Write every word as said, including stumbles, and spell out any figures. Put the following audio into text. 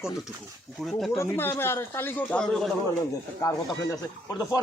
কতটুকু? পুকুরে তো একটা নির্দিষ্ট কালি করতে হবে। কার কথা আছে ওটা তো।